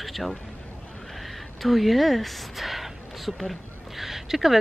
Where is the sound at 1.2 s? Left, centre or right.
Centre.